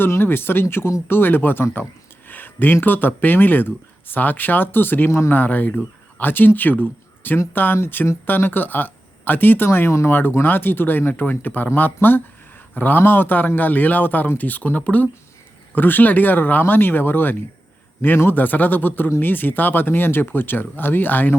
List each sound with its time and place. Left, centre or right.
0.0 s speech: left
2.2 s a sound: left
2.8 s speech: left
9.6 s speech: left
10.1 s speech: left